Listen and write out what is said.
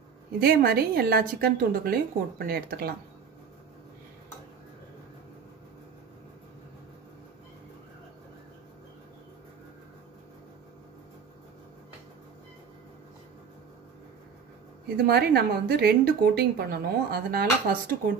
இதே மாதிரி எல்லா சிக்கன் துண்டுகளையும் கோட் பண்ணி எடுத்துக்கலாம். இது மாதிரி நம்ம வந்து 2 கோட்டிங் பண்ணணும். அதனால் ஃபஸ்ட்டு கோட்டிங்.